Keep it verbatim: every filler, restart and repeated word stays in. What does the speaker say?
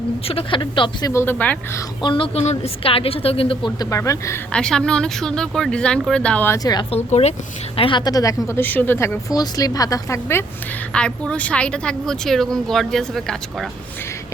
ছোটোখাটো টপসই বলতে পারেন, অন্য কোনো স্কার্টের সাথেও কিন্তু পরতে পারবেন। আর সামনে অনেক সুন্দর করে ডিজাইন করে দেওয়া আছে রাফল করে। আর হাতাটা দেখেন কত সুন্দর থাকবে, ফুল স্লিভ হাতা থাকবে। আর পুরো শাড়িটা থাকবে হচ্ছে এরকম গর্জিয়াসভাবে কাজ করা।